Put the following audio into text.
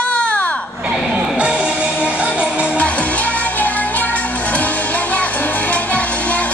う。